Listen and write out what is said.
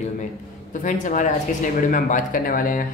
Video में। तो friends, हमारे आज के इस नए वीडियो में हम बात करने वाले हैं।